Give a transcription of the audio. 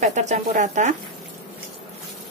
Tercampur rata.